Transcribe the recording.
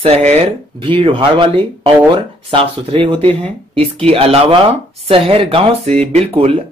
शहर भीड़ भाड़ वाले और साफ सुथरे होते हैं। इसके अलावा शहर गांव से बिल्कुल